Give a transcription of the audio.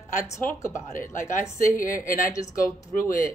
I talk about it. Like, I sit here and I just go through it.